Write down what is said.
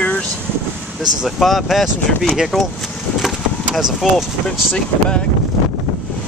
This is a 5-passenger vehicle. Has a full bench seat in the back.